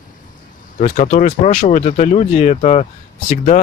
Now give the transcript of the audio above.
То есть, которые спрашивают, это люди, это всегда.